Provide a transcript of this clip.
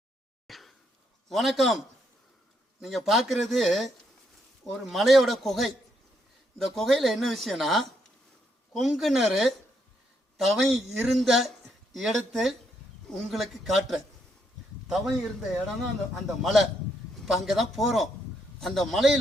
வணக்கம். நீங்கள் பார்க்குறது ஒரு மலையோட குகை. இந்த குகையில் என்ன விஷயம்னா, கொங்கணர் தவம் இருந்த இடத்தை உங்களுக்கு காட்டுறேன். தவம் இருந்த இடம் தான் அந்த மலை. இப்போ அங்கே தான் போகிறோம். அந்த மலையில்.